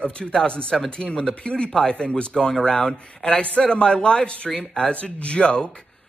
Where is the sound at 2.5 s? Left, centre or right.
Left.